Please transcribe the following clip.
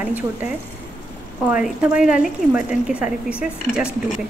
पानी छोड़ता है और इतना पानी डालें कि मटन के सारे पीसेस जस्ट डूबे।